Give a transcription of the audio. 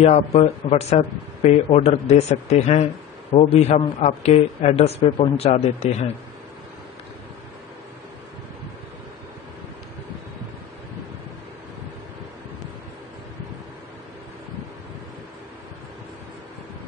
आप व्हाट्सएप पे ऑर्डर दे सकते हैं, वो भी हम आपके एड्रेस पे पहुंचा देते हैं।